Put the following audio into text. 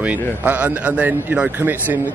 And then, you know, commits him.